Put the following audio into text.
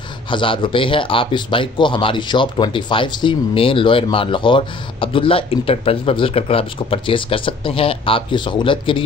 हज़ार रुपये है। आप इस बाइक को हमारी shop 25C main lower मान लाहौर अब्दुल्ला इंटरप्राइज पर विजिट कर आप इसको परचेज़ कर सकते हैं। आपकी सहूलत के लिए।